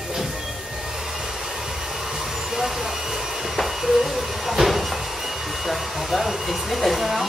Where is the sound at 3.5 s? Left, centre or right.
Centre.